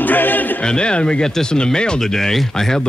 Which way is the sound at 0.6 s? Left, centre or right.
Centre.